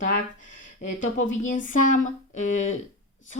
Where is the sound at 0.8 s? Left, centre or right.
Left.